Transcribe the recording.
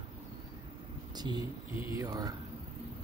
T E E R.